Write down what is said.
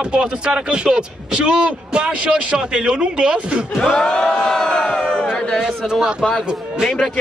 Aposta, os caras cantou chupa xoxota, ele eu não gosto. Merda essa, não apago. Lembra que